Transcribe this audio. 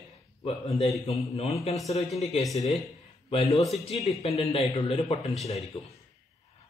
എന്തായിരിക്കും? നോൺ കൺസർവേറ്റീവിന്റെ കേസിൽ velocity dependent ആയിട്ടുള്ളൊരു പൊട്ടൻഷ്യൽ ആയിരിക്കും.